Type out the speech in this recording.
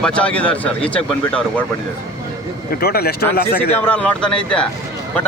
ಬಚಾವಾಗಿದ್ದಾರೆ sir. ಈಚೆಗೆ ಬಂದ್ಬಿಟ್ಟು ಅವ್ರು ಓಡ್ ಬಂದಿದ್ದಾರೆ. ಟೋಟಲ್ ಎಷ್ಟು ಲಾಸ್ ಆಗಿದೆ? CC camera ನೋಡ್ತಾನೆ ಇದ್ದೆ, ಬಟ್.